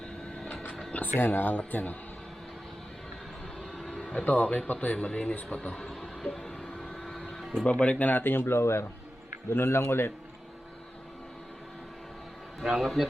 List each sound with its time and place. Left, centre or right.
1.2 s speech: left
3.8 s a sound: centre
4.2 s speech: left
5.5 s speech: centre
5.9 s a sound: centre
6.5 s vehicle: centre
6.7 s vehicle: centre
7.3 s music: centre
7.6 s speech: left
8.0 s speech: left
9.5 s speech: left
12.6 s speech: centre